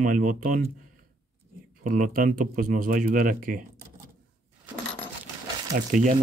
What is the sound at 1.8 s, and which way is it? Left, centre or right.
Speech, right.